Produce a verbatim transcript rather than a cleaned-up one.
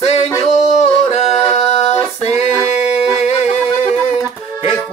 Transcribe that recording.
Señora, sé que